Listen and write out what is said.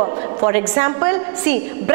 For example, see,